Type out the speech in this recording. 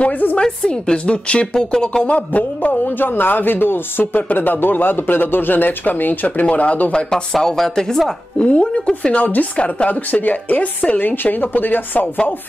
Coisas mais simples, do tipo colocar uma bomba onde a nave do super predador lá, do predador geneticamente aprimorado, vai passar ou vai aterrissar. O único final descartado que seria excelente ainda poderia salvar o